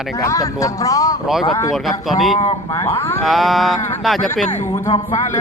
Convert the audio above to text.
แข่งขันจำนวน100กว่าตัวครับ ตอนนี้ น่าจะเป็น อยู่ท้องฟ้าเลย